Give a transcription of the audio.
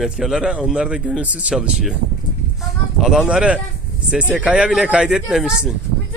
Hizmetkarlara, onlar da gönülsüz çalışıyor. Tamam. Adamları SSK'ya bile kaydetmemişsin. Bütün